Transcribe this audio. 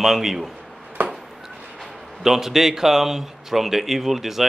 Among you? Don't they come from the evil desire?